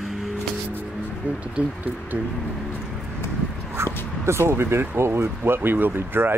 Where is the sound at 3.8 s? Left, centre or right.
Right.